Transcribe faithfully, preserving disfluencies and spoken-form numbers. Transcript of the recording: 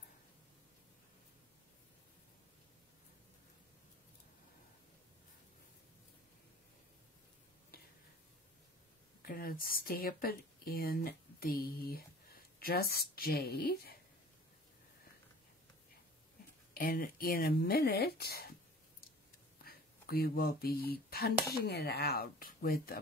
I'm going to stamp it in the Just Jade, and in a minute we will be punching it out with a